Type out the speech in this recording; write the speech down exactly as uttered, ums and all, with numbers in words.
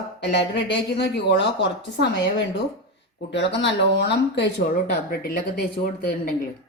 എല്ലാവരും റെഡിയാക്കി നോക്കിക്കോളോ. കുറച്ച് സമയം വേണ്ടു. കുട്ടികളൊക്കെ നല്ലോണം കഴിച്ചോളൂ കേട്ടോ, ബ്രെഡിലൊക്കെ തേച്ച് കൊടുത്തിട്ടുണ്ടെങ്കിൽ.